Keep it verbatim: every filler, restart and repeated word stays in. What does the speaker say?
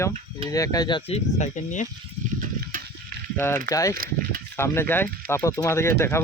এই যে একাই যাচ্ছি সাইকেল নিয়ে। তা যাই, সামনে যাই, তারপর তোমাদেরকে দেখাবো।